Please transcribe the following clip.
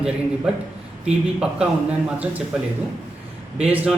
జరిగింది. But TB పక్కా ఉందని మాత్రం చెప్పలేదు. Based on